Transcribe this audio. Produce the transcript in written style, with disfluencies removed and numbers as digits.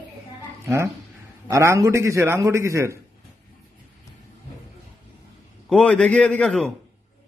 হ্যাঁ, আর আঙ্গুটি কিসের? আঙ্গুটি কিসের? কই দেখি, এদিকে আসো।